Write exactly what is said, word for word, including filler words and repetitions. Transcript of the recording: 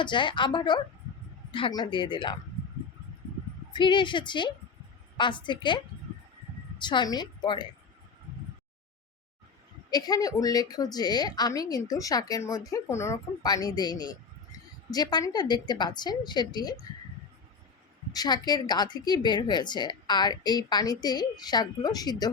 যায় আবারও ঢাকনা দিয়ে দিলাম। ফিরে এসেছি পাঁচ থেকে ছয় মিনিট পরে। এখানে উল্লেখ্য যে আমি কিন্তু শাকের মধ্যে কোনো রকম পানি দেইনি। যে পানিটা দেখতে পাচ্ছেন সেটি শাকের গা থেকেই বের হয়েছে, আর এই পানিতেই শাকগুলো সিদ্ধ।